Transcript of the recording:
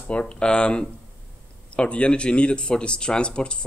Or the energy needed for this transport.